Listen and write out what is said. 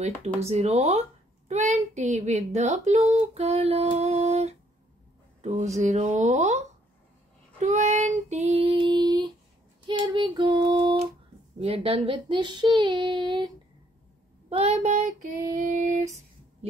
With 2 0 20 with the blue color. 2 0 20. Here we go. We are done with this sheet. Bye bye kids.